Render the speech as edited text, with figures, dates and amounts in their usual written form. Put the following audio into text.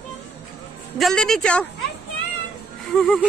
जल्दी नीचे आओ।